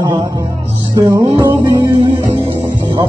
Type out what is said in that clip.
Still love you.